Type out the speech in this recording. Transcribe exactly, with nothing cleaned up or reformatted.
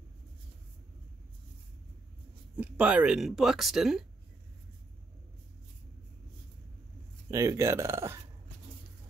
Byron Buxton. Now you've got uh,